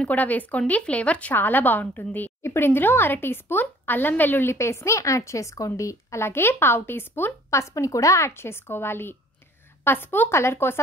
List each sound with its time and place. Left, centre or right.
0.0 s speech: left
1.3 s speech: left
6.2 s speech: left
7.5 s speech: left
8.3 s speech: left
10.3 s speech: left